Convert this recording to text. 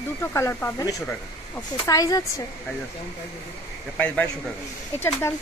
দুটো কালার পাবেন। 1900 টাকা। ওকে, সাইজ আছে? সাইজ আছে। এটা প্রাইস 2200 টাকা। এটার দাম।